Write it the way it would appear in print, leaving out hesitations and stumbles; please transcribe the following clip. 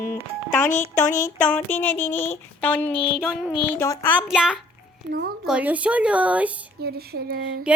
Toni toni ton dine dini toni toni ton abla. Ne oldu? Görüşürüz. Görüşürüz.